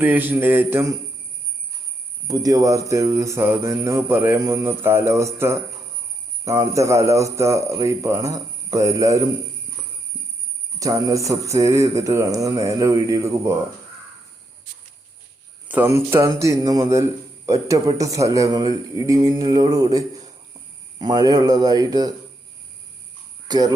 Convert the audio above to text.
ക്രിയേഷന്റെ ഏറ്റവും പുതിയ വാർത്തകൾക്ക് സ്വാഗതം. ഇന്ന് പറയാൻ പോകുന്ന കാലാവസ്ഥ, നാളത്തെ കാലാവസ്ഥ അറിയിപ്പാണ്. അപ്പോൾ എല്ലാവരും ചാനൽ സബ്സ്ക്രൈബ് ചെയ്തിട്ട് കാണുക. നേരെ വീഡിയോയിലേക്ക് പോകാം. സംസ്ഥാനത്ത് ഇന്നു മുതൽ ഒറ്റപ്പെട്ട സ്ഥലങ്ങളിൽ ഇടിമിന്നലോടുകൂടി മഴയുള്ളതായിട്ട് കേരള.